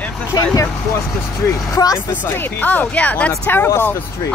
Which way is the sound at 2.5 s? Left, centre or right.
Left.